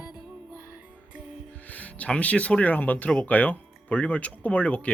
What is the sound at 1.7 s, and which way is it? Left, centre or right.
Speech, left.